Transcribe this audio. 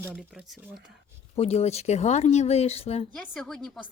Далі працювати. Поділочки гарні вийшли. Я сьогодні.